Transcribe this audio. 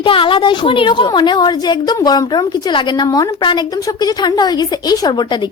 এটা আলাদাই। এখন এরকম মনে হয় যে একদম গরম টরম কিছু লাগে না, মন প্রাণ একদম সবকিছু ঠান্ডা হয়ে গেছে এই শরবতটা দেখে।